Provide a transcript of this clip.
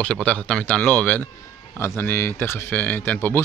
שפותח את המטען לא עובד, אז אני תכף אתן פה boost.